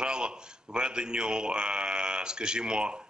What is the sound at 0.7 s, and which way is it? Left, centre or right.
A man's voice, right.